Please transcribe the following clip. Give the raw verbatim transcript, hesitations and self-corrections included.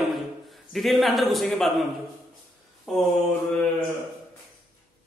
Detail में अंदर घुसेंगे बाद में हम जो। और।